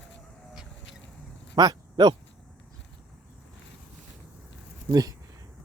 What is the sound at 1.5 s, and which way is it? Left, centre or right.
Speech, right.